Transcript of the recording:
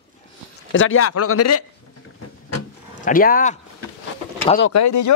એ જાડિયા, થોડોક અંદર રે. જાડિયા, પાછો કહી દેજો.